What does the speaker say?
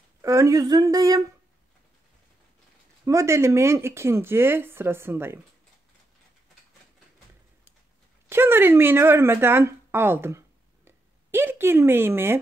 Ön yüzündeyim. Modelimin ikinci sırasındayım. Kenar ilmeğini örmeden aldım. İlk ilmeğimi